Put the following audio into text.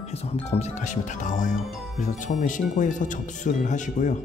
해서 한번 검색하시면 다 나와요. 그래서 처음에 신고해서 접수를 하시고요.